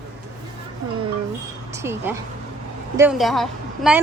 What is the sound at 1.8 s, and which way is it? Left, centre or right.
A woman's voice, centre.